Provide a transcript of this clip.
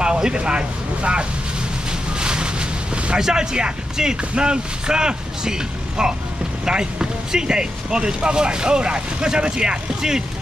彼边来，来，来下一只，一、两、三、四，吼，来，四块，五块100块来，好来，阁啥物食？一。